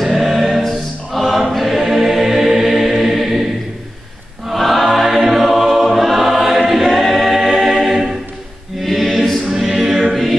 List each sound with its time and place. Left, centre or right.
0.0 s choir: centre
4.5 s choir: centre
7.6 s music: centre
9.5 s choir: centre